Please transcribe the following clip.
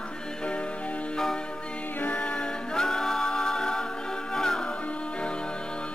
To the end of the road.